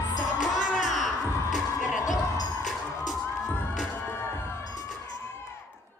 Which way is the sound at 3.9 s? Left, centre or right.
Left.